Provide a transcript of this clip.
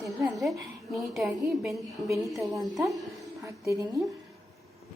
ಅಂದರೆ ನೀಟಾಗಿ ಬೆನಿತವು ಅಂತ ಹಾಕ್ತಿದ್ದೀನಿ.